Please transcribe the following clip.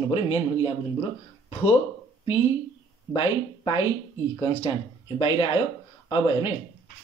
पऱ्यो, मेन भनेको यहाँ बुझ्नु पऱ्यो। 4 P by pi e constant, यो बाहिर आयो। अब हेर्नु है।